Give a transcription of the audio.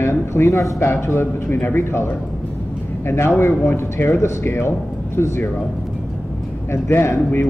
Clean our spatula between every color. And now we're going to tare the scale to 0. And then we